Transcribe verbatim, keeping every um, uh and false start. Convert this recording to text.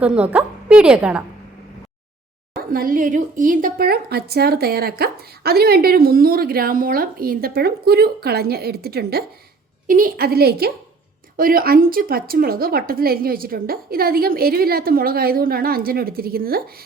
നോക്കാം, വീഡിയോ കാണാം. നല്ലൊരു ഈന്തപ്പഴം അച്ചാർ തയ്യാറാക്കാം. അതിനുവേണ്ടി ഒരു മുന്നൂറ് ഗ്രാമോളം ഈന്തപ്പഴം കുരു കളഞ്ഞ് എടുത്തിട്ടുണ്ട്. ഇനി അതിലേക്ക് ഒരു അഞ്ച് പച്ചമുളക് വട്ടത്തിൽ അരിഞ്ഞു വെച്ചിട്ടുണ്ട്. ഇതധികം എരിവില്ലാത്ത മുളകായതുകൊണ്ടാണ് അഞ്ചെണ്ണം എടുത്തിരിക്കുന്നത്.